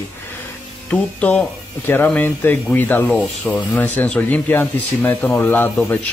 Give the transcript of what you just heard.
Tutto chiaramente guida l'osso, nel senso gli impianti si mettono là dove c'è.